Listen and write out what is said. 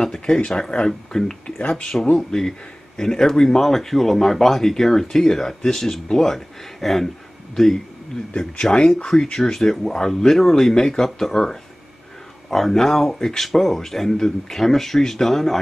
Not the case. I can absolutely, in every molecule of my body, guarantee you that this is blood. And the giant creatures that are literally make up the earth are now exposed, and the chemistry's done.